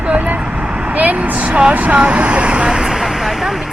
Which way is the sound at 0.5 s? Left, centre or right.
Centre.